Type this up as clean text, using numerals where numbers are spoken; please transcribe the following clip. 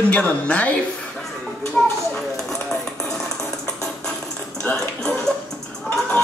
Get a knife?